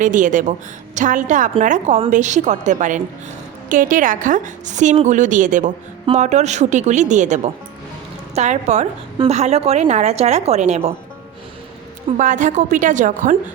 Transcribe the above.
দিয়ে দেব। ঝালটা আপনারা কম বেশি করতে পারেন। কেটে রাখা সিমগুলো দিয়ে দেব, মটরশুঁটিগুলি দিয়ে দেব। তারপর ভালো করে নাড়াচাড়া করে নেব। বাঁধাকপিটা যখন